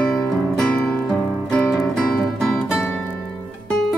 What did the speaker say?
(no speech)